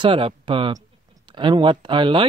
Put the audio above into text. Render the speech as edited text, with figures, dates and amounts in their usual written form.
Setup. And what I like.